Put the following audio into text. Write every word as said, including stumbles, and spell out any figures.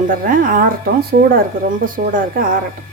வந்துடுறேன். ஆறட்டும், சூடாக இருக்குது, ரொம்ப சூடாக இருக்குது, ஆறட்டும்.